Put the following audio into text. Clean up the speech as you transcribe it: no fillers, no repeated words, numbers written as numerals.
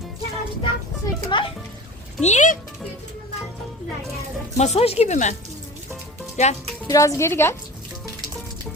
Birazcık daha sırtıma. Niye? Sırtımdan çok güzel geldi. Masaj gibi mi? Gel. Biraz geri gel.